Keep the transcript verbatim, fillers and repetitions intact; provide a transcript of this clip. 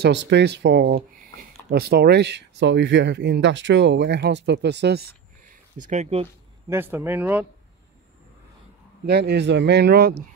Of space for a storage. So if you have industrial or warehouse purposes, it's quite good. That's the main road. That is the main road.